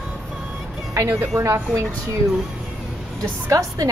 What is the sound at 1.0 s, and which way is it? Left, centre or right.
Speech, right.